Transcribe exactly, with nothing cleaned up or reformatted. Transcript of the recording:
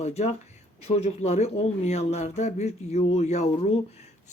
Olacak. Çocukları olmayanlarda bir yavru.